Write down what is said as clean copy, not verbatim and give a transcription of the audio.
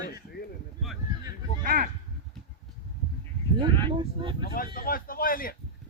Ні, ну, Вставай, вставай, вставай, Олег.